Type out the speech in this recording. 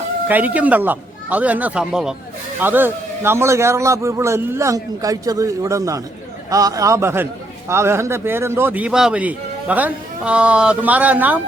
കരിക്കും വെള്ളം, അത് തന്നെ സംഭവം. അത് നമ്മൾ കേരള പീപ്പിൾ എല്ലാം കഴിച്ചത് ഇവിടെ നിന്നാണ്. ആ ബഹന്റെ പേരെന്തോ ദീപാവലി. ബഹൻ, തുമാരാ നാം?